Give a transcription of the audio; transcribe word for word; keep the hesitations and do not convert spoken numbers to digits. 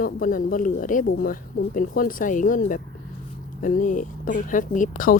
บ่นั่นบ่เหลือเด้บุ๋มอะบุ๋มเป็นคนใช้เงินแบบ อันนี้ต้องหักดิบเข้า